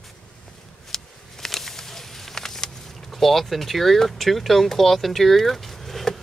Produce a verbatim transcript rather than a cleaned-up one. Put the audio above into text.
Cloth interior, two-tone cloth interior.